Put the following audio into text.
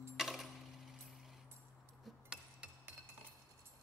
(no speech)